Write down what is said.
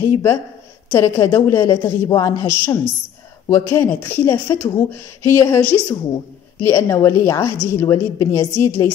هيبة، ترك دولة لا تغيب عنها الشمس، وكانت خلافته هي هاجسه، لأن ولي عهده الوليد بن يزيد ليس.